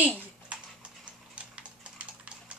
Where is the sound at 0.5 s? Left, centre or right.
Right.